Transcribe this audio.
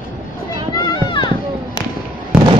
Sabon.